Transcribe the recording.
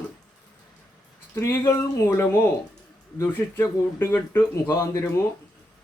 സ്ത്രീകൾ മൂലമോ ദുഷിച്ച കൂട്ടുകെട്ട് മുഖാന്തിരമോ.